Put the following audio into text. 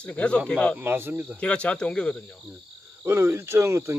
계속 개가 맞습니다. 개가 저한테 옮겨거든요. 어느 일정 어떤.